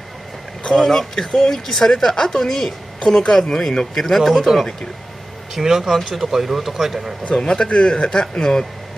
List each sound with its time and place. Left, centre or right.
0.7 s speech: centre
1.1 s speech: left
4.2 s speech: centre
5.5 s speech: centre
7.2 s speech: left